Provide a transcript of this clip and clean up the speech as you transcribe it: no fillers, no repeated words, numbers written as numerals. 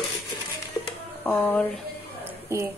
और ये।